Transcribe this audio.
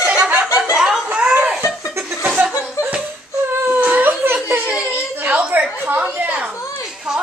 Albert! Albert, calm down. Calm.